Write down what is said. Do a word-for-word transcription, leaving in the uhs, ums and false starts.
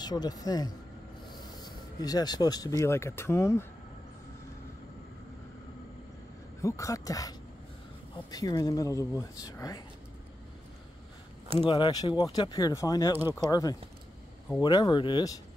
Sort of thing. Is that supposed to be like a tomb? Who cut that? Up here in the middle of the woods, right? I'm glad I actually walked up here to find that little carving, or whatever it is.